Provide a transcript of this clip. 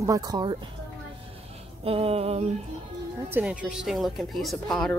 My cart. That's an interesting looking piece of pottery.